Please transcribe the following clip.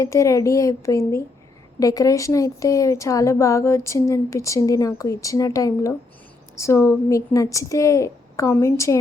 అయితే రెడీ అయిపోయింది. డెకరేషన్ అయితే చాలా బాగా వచ్చింది అనిపించింది నాకు ఇచ్చిన టైంలో. సో మీకు నచ్చితే కామెంట్ చేయండి.